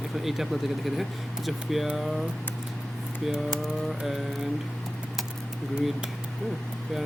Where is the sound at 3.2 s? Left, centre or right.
Centre.